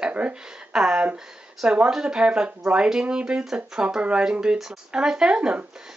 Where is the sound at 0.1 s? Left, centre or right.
Centre.